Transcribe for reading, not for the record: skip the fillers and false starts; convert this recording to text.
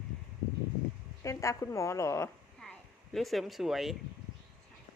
เล่นตาคุณหมอเหรอ ใช่ หรือเสริมสวย ใช่